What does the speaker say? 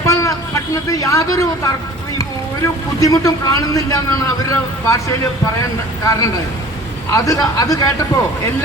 പട്ടണത്തിൽ യാതൊരു ഒരു ബുദ്ധിമുട്ടും കാണുന്നില്ല എന്നാണ് അവരുടെ ഭാഷയിൽ പറയാൻ കാരണം ഉണ്ടായത്. അത് കേട്ടപ്പോൾ.